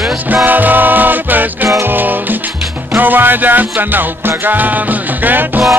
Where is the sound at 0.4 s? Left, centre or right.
Right.